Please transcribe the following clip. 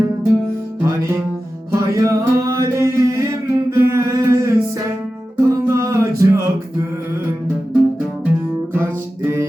Hani hayalimde sen kalacaktın. Kaç.